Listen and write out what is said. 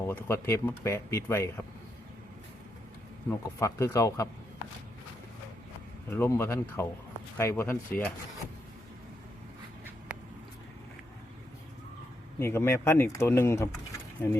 สกอตเทปมาแปะปิดไว้ครับ นกก็ฟักคือเก่าครับ ลมบ่ทันเข้าไข่บ่ทันเสีย นี่ก็แม่พันธุ์อีกตัวหนึ่งครับอันนี้